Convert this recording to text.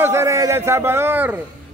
Próceres del Salvador.